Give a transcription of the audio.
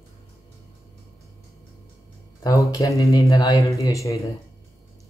Tavuk kendiliğinden ayrılıyor şöyle.